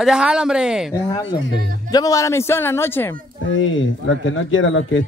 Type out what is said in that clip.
Déjalo, hombre. Déjalo, hombre. Yo me voy a la misión en la noche. Sí, lo que no quiera, lo que